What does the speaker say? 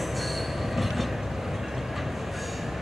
(no speech)